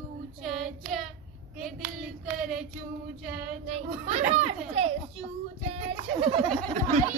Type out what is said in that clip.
चै चै के दिल करे चू चै। नहीं, my heart says चू चै चू।